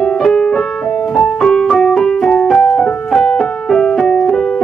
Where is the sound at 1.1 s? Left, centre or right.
Centre.